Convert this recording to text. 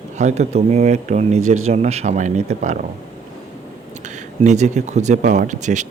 হয়তো তুমিও একটু নিজের জন্য সময় নিতে পারো, নিজেকে খুঁজে পাওয়ার চেষ্টা।